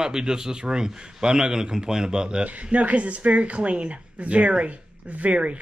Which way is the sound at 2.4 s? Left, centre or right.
Right.